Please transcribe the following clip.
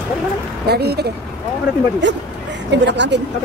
Dari KK. Oh, ada pin baju. Pin budak Lampin.